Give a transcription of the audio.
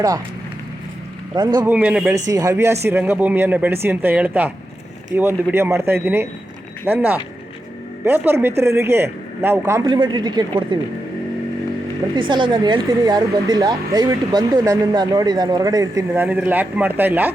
ರಂಗಭೂಮಿಯನ್ನು ಬೆಳೆಸಿ, ಹವ್ಯಾಸಿ ರಂಗಭೂಮಿಯನ್ನು ಬೆಳೆಸಿ ಅಂತ ಹೇಳ್ತಾ ಈ ಒಂದು ವಿಡಿಯೋ ಮಾಡ್ತಾಯಿದ್ದೀನಿ. ನನ್ನ ಪೇಪರ್ ಮಿತ್ರರಿಗೆ ನಾವು ಕಾಂಪ್ಲಿಮೆಂಟ್ರಿ ಟಿಕೆಟ್ ಕೊಡ್ತೀವಿ. ಪ್ರತಿ ಸಲ ನಾನು ಹೇಳ್ತೀನಿ, ಯಾರೂ ಬಂದಿಲ್ಲ. ದಯವಿಟ್ಟು ಬಂದು ನನ್ನನ್ನು ನೋಡಿ. ನಾನು ಹೊರಗಡೆ ಇರ್ತೀನಿ, ನಾನು ಇದರಲ್ಲಿ ಆ್ಯಕ್ಟ್ ಮಾಡ್ತಾಯಿಲ್ಲ.